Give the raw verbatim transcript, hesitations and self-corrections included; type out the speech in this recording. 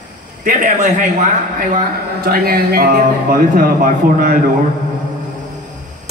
Tiếp đi em ơi, hay quá, hay quá. Cho anh nghe, nghe tiếp đi. À, bài tiếp theo là bài Four Night Door.